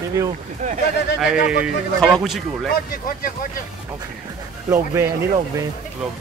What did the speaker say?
รีวิว ไอ้คาวากุชิโกะ Lake โอเค Ropeway อันนี้ ropeway.